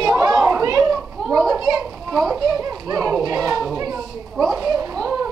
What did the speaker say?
Roll again. Roll again. Roll again.